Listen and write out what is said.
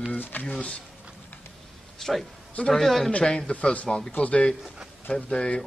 Use Straight. We're gonna do that in a Straight and minute. Chain the first one because they have their